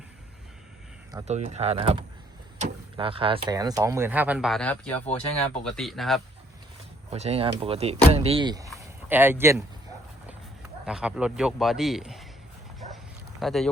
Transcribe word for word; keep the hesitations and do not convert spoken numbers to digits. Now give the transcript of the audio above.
ออโต้วิคานะครับ ราคาแสนสองหมื่นห้าพันบาทนะครับ เกียร์ four ใช้งานปกตินะครับ โฟใช้งานปกติเครื่องดี แอร์เย็น นะครับ รถยก body น่าจะยก